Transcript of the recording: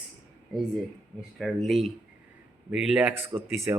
এই যে mister Lee relax করতেছে।